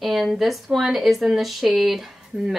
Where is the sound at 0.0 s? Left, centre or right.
Centre.